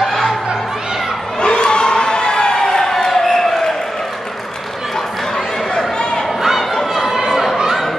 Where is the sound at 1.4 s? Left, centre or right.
Left.